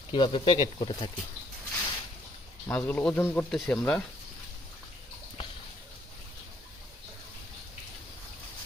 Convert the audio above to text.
কীভাবে প্যাকেট করে থাকি। মাছগুলো ওজন করতেছি আমরা।